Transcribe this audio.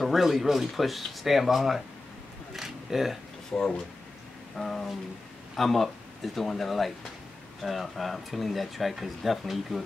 Really, really push, stand behind. Yeah. Farway. I'm Up is the one that I like. I'm feeling that track because definitely you could.